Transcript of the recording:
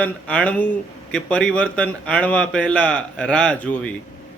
આણવું કે પરિવર્તન આણવા પહેલાં રાહ જોવી?